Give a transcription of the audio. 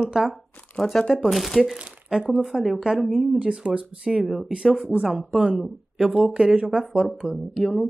Tá? Pode ser até pano, porque é como eu falei, eu quero o mínimo de esforço possível. E se eu usar um pano, eu vou querer jogar fora o pano. E eu não